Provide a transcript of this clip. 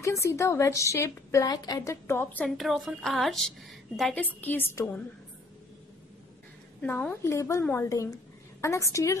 You can see the wedge-shaped plaque at the top center of an arch, that is keystone. Now label molding. An exterior